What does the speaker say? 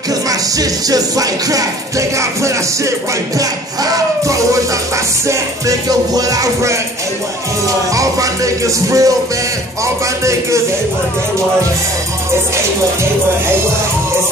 Cause my shit's just like crack. They gotta play that shit right back. I throwing up my set, nigga, what I rap. All my niggas real, man. All my niggas. A1, A1. It's A1, A1, A1. It's